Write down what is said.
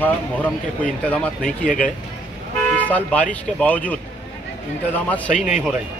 मुहर्रम के कोई इंतजाम नहीं किए गए। इस साल बारिश के बावजूद इंतजाम सही नहीं हो रहे।